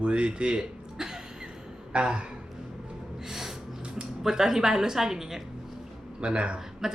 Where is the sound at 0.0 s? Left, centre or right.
Right.